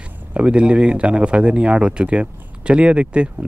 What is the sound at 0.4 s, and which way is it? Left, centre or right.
Speech, centre.